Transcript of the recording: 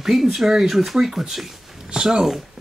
Impedance varies with frequency. So